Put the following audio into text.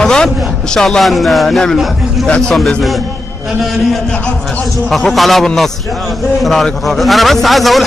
رمضان ان شاء الله هنعمل اعتصام بإذن الله. أخوك علاء أبو النصر. السلام عليكم ورحمة الله. أنا بس عايز أقول.